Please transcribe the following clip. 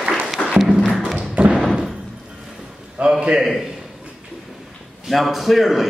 Okay. Now clearly,